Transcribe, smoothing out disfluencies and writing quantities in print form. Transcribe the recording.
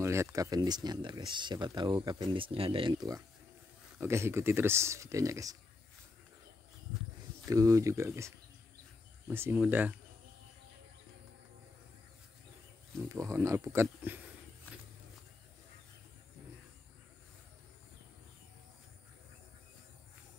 Lihat Cavendishnya ntar guys, siapa tahu Cavendishnya ada yang tua. Oke, ikuti terus videonya guys. Itu juga guys, masih muda. Ini pohon alpukat.